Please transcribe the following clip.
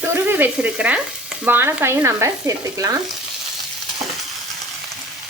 துருவி வச்சிருக்கிற வாழைக்காயும் நம்ம சேர்த்துக்கலாம்.